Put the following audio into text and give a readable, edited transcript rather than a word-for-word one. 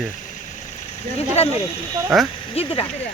গিদরা মেরেছে। হ্যাঁ। গিদরা।